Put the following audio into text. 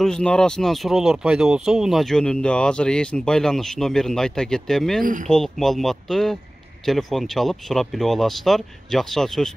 Өзүнүн арасынан суроолор пайда болсо унаа жөнүндө, азыр ээсинин байланыш номерин айта кетемин. Толук маалыматты телефон чалып сурап билип аласыздар. Жакса, сөзсүз.